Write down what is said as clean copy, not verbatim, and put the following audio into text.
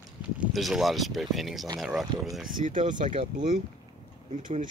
There's a lot of spray paintings on that rock over there. See it though? It's like a blue in between the